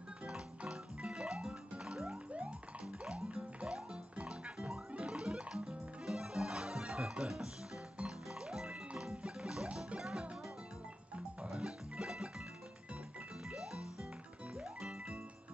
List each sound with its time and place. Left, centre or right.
0.6 s music: right
2.0 s music: right
11.5 s music: centre
13.6 s music: centre